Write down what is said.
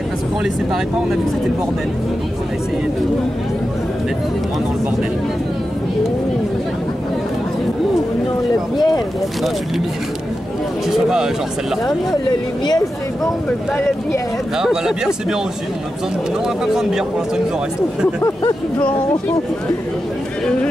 Parce que quand on les séparait pas, on a vu que c'était le bordel. Donc on a essayé d'être moins dans le bordel. Non, la bière. Non, tu de lumière. Qui soit pas genre celle-là. Non, non, la lumière c'est bon, mais pas la bière. Non, bah la bière c'est bien aussi. On a besoin de... Non, on n'a pas besoin de bière pour l'instant, il nous en reste. Bon.